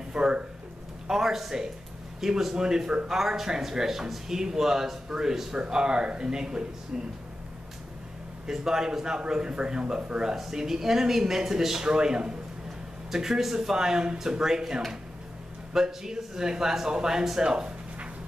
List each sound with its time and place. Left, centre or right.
0.1 s a sound: right
1.0 s a man's voice: centre
8.5 s speech: centre
10.3 s speech: centre